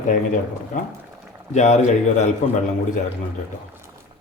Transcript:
തേങ്ങ ചേർത്ത് കൊടുക്കാം. ജാറ് കഴുകി ഒരല്പം വെള്ളം കൂടി ചേർക്കുന്നുണ്ട് കേട്ടോ.